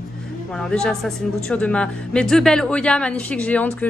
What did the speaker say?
Bon alors déjà ça c'est une bouture de mes deux belles Hoya magnifiques géantes que